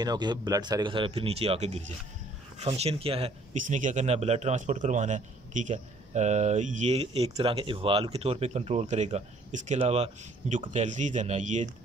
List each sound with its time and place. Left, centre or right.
0.0 s speech: centre